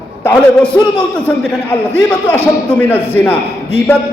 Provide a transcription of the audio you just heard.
তাহলে রসুল বলতেছেন যেখানে আল গীবাতু আশাদ্দু মিনাজ জিনা, গীবাত।